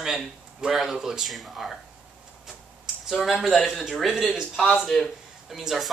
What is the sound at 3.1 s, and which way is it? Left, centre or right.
Speech, centre.